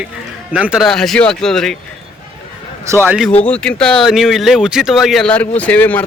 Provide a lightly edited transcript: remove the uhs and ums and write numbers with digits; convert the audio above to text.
ನಂತರ ಹಸಿವು ಆಗ್ತದೆ ರೀ. ಸೊ ಅಲ್ಲಿ ಹೋಗೋದಕ್ಕಿಂತ ನೀವು ಇಲ್ಲೇ ಉಚಿತವಾಗಿ ಎಲ್ಲರಿಗೂ ಸೇವೆ ಮಾಡ್ತಾ.